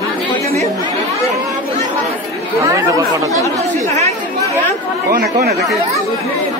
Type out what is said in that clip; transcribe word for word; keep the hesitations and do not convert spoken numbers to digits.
कौन है कौन है देखिए।